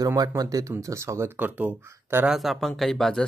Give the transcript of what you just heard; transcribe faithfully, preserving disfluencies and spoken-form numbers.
मध्ये तुमचं स्वागत करतो. तर आज आपण काही बाजार.